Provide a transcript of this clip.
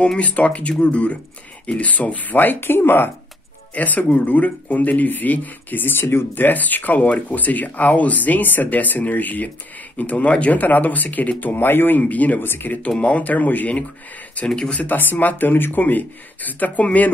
Como estoque de gordura. Ele só vai queimar essa gordura quando ele vê que existe ali o déficit calórico, ou seja, a ausência dessa energia. Então não adianta nada você querer tomar ioimbina, você querer tomar um termogênico, sendo que você está se matando de comer. Se você está comendo,